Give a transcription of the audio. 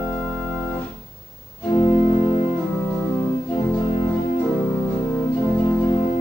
(no speech)